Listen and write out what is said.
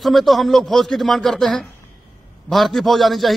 समय तो हम लोग फौज की डिमांड करते हैं, भारतीय फौज आनी चाहिए।